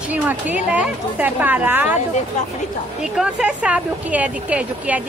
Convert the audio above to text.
Aqui, né? Separado. E quando você sabe o que é de queijo, o que é de